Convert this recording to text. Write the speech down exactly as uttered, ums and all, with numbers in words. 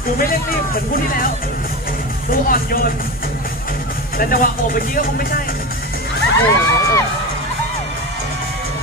ดูไม่เร่งรีบเหมือนคู่ที่แล้ว ดูอ่อนโยน แต่จังหวะโอบเมื่อกี้ก็คงไม่ใช่ โอ้โห